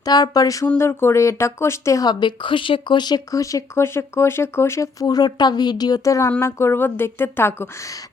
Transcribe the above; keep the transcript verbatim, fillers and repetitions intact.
তারপরে সুন্দর করে এটা কষতে হবে, কষে কষে কষে কষে কষে কষে পুরোটা ভিডিওতে রান্না করব, দেখতে থাকো।